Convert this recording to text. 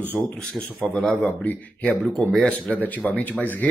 Outros que eu sou favorável a reabrir o comércio gradativamente, mas